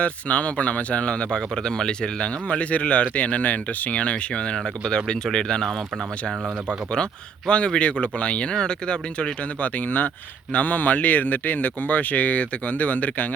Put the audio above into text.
நாம இப்போ நம்ம சேனலில் வந்து பார்க்க போகிறது மல்லி சீரியல் தாங்க. மல்லி சீரியலில் அடுத்து என்னென்ன இன்ட்ரெஸ்டிங்கான விஷயம் வந்து நடக்க போகுது அப்படின்னு சொல்லிட்டு தான் நாம இப்போ நம்ம சேனலில் வந்து பார்க்க போகிறோம். வாங்க வீடியோக்குள்ளே போகலாம். என்ன நடக்குது அப்படின்னு சொல்லிட்டு வந்து பார்த்தீங்கன்னா, நம்ம மல்லி இருந்துட்டு இந்த கும்பாபிஷேகத்துக்கு வந்து வந்திருக்காங்க.